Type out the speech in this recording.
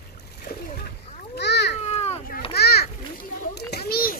Mom. Mommy.